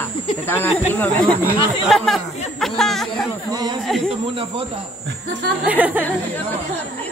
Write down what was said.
Estaban así, no ven. Ya se tomó una foto.